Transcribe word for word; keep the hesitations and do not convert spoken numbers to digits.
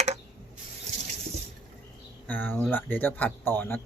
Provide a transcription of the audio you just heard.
เอาละเดี๋ยวจะผัดต่อนะ